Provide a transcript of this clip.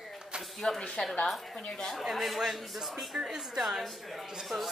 Do you want me to shut it off when you're done? And then when the speaker is done, just close.